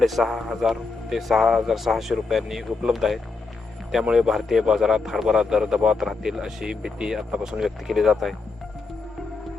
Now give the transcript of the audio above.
6,500 ते 6,600 रुपयांनी उपलब्ध आहेत. त्यामुळे भारतीय बाजारात हरभरा दर दबावात राहतील अशी भीती आतापासून व्यक्त केली जात आहे.